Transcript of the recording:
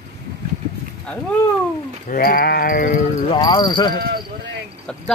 Aduh. Sedap.